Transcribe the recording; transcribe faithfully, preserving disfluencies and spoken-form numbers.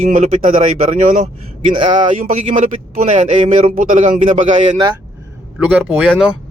Malupit na driver nyo, no? Gin, ah, yung pagiging malupit po na yan, eh meron po talagang binabagayan na lugar po yan, no?